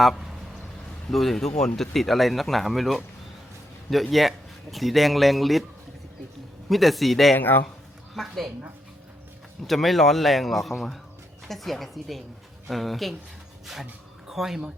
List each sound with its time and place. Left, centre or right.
1.1 s speech: centre
4.1 s speech: centre
6.7 s speech: centre
7.3 s speech: left
8.1 s speech: centre
9.6 s speech: centre
14.3 s speech: centre